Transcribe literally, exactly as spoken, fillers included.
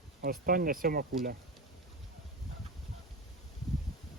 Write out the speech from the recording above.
Остання сьома куля.